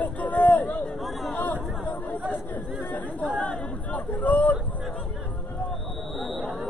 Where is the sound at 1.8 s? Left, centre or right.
Left.